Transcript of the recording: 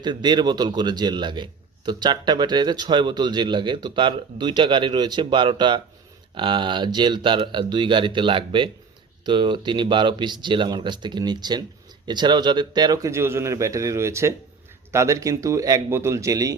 1.5 বোতল করে জেল লাগে। তো 4টা ব্যাটারিতে 6 বোতল জেল লাগে। তো তার দুইটা গাড়ি রয়েছে, 12টা জেল তার দুই গাড়িতে লাগবে। তো তিনি 12 পিস জেল আমার কাছ থেকে নিচ্ছেন। এছাড়াও যাদের 13 কেজি ওজনের ব্যাটারি রয়েছে তাদের কিন্তু এক বোতল জেলই।